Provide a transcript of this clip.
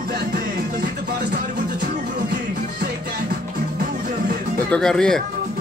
Le toca a Rie.